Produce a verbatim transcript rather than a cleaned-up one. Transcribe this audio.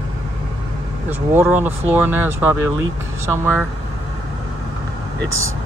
There's water on the floor in there. There's probably a leak somewhere. It's